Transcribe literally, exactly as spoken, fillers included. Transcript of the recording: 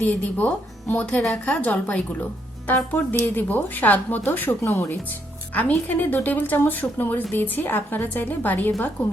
দিয়ে দিব মথে রাখা জলপাইগুলো। তারপর দিয়ে দিব স্বাদ মতো শুকনো মরিচ। আমি এখানে দু টেবিল চামচ শুকনো মরিচ দিয়েছি, আপনারা চাইলে বাড়িয়ে বা কমিয়ে।